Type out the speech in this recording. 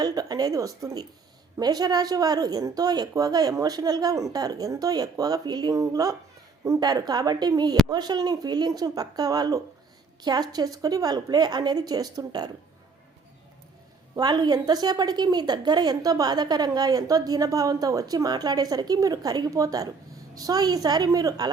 అనేది వస్తుంది. మేషరాశి వారు ఎంతో ఎక్కువగా ఎమోషనల్గా ఉంటారు, ఎంతో ఎక్కువగా ఫీలింగ్లో ఉంటారు. కాబట్టి మీ ఎమోషనల్ని, ఫీలింగ్స్ని పక్క వాళ్ళు క్యాష్ చేసుకొని వాళ్ళు ప్లే అనేది చేస్తుంటారు. వాళ్ళు ఎంతసేపటికి మీ దగ్గర ఎంతో బాధాకరంగా, ఎంతో దీనభావంతో వచ్చి మాట్లాడేసరికి మీరు కరిగిపోతారు. సో ఈసారి మీరు అలా.